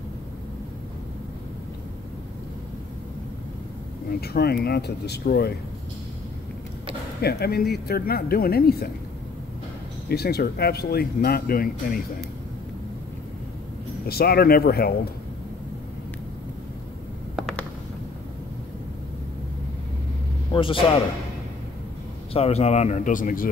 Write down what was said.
I'm trying not to destroy. Yeah, I mean, they're not doing anything. These things are absolutely not doing anything. The solder never held. Where's the solder? Solder's not on there. It doesn't exist.